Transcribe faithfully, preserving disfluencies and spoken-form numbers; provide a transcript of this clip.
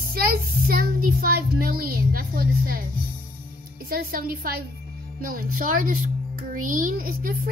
Says seventy-five million. That's what it says. It says seventy-five million. Sorry, the screen is different.